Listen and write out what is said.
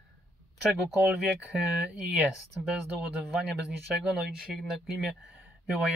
czegokolwiek i jest. Bez doładowywania, bez niczego. No i dzisiaj na klimie była.